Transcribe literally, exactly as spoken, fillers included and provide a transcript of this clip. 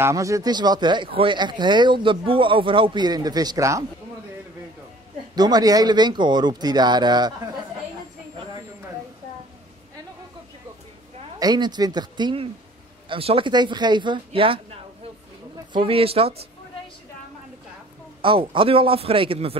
Dames, het is wat, hè. Ik gooi echt heel de boel overhoop hier in de viskraam. Doe maar die hele winkel. Doe maar die hele winkel, roept hij daar. Uh. Dat is eenentwintig tien. En nog een kopje koffie, mevrouw. eenentwintig tien. Zal ik het even geven? Ja? Ja, nou, heel vriendelijk. Voor wie is dat? Voor deze dame aan de tafel. Oh, had u al afgerekend, mevrouw?